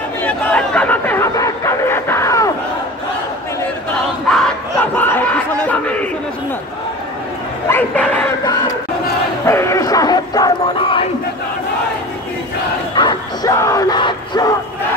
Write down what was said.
কমাতে হবে, কমিয়ে দাও। এক দফা এক দাবি। এই তেলের দাম পীর সাহেব চরমোনাই। Action, action.